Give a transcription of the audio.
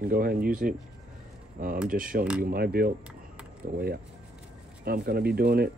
Can go ahead and use it. I'm just showing you my build, the way I'm gonna be doing it.